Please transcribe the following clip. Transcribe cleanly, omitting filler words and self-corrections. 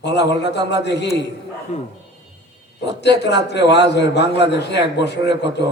ফলাফলটা তো আমরা দেখি। প্রত্যেক রাত্রে ওয়াজ হয়। বাংলাদেশে এক বছরে কত?